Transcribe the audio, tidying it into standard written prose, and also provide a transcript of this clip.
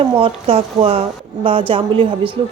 মদ কা কুঁৱা বা যাম বুলি ভাবিছিলোঁ।